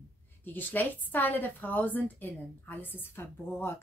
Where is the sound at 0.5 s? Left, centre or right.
Left.